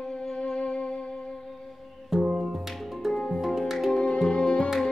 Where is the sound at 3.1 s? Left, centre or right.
Centre.